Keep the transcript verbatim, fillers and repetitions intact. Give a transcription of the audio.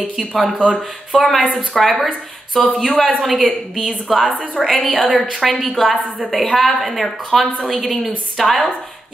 Coupon code for my subscribers. So if you guys want to get these glasses or any other trendy glasses that they have, and they're constantly getting new styles,